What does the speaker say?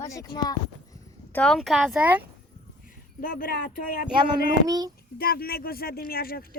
Maciek ma tą kazę, Dobra, to ja ja mam biorę Lumi. dawnego zadymiarza,